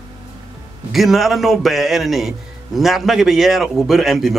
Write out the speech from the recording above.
Gin ma an anongo ber ene ni ngat ma gibiyero obibedo MP me.